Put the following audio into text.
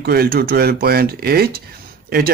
Equal to 12.8। এটা।